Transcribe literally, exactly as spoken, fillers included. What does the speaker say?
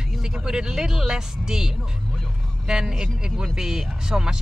If you can put it a little less deep, then it, it would be so much.